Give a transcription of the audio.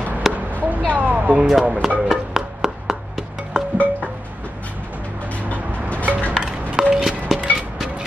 กุ้งยอ กุ้งยอเหมือนเดิม